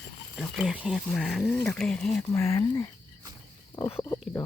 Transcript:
ดอกแรกแหกหมานดอกแรกแหกหมาน โอ้โหดอก